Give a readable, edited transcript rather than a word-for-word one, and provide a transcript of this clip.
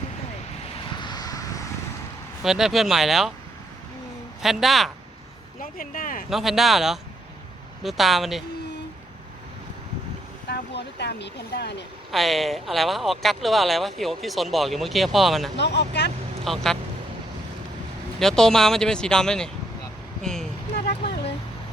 ใช่ เฟิร์นได้เพื่อนใหม่แล้ว อืม แพนด้า น้องแพนด้า น้องแพนด้าเหรอ ดูตามันดิ อืมตาบัวหรือตาหมีแพนด้าเนี่ย ไออะไรวะออกัสหรือว่าอะไรวะพี่โอพี่สนบอกอยู่เมื่อกี้พ่อมันนะ น้องออกัส ออกัสเดี๋ยวโตมามันจะเป็นสีดำไหมนี่ น่ารักมากเลย